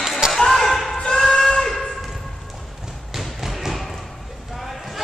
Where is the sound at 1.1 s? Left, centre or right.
Left.